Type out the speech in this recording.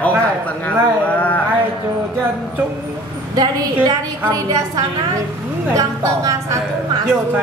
Oh, Gang Tengah 2. Dari Krida sana, Gang Tengah 1 masuk.